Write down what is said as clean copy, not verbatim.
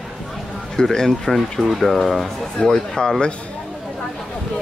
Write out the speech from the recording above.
To the entrance to the Royal Palace.